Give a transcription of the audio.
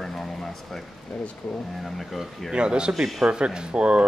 A normal mouse click. That is cool. And I'm gonna go up here. You know, this would be perfect for